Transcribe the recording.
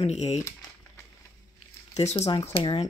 This was on clearance.